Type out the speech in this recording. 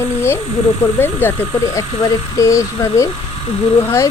নিয়ে গুঁড়ো করবেন, যাতে করে একেবারে ফ্রেশভাবে গুঁড়ো হয়।